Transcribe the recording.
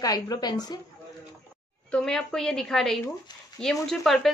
Eyebrow pencil. तो मैं आपको ये दिखा रही हूँ। ये मुझे पर्पल।